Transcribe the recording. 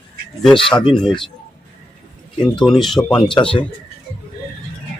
দেশ স্বাধীন হয়েছে, কিন্তু 1950-এ।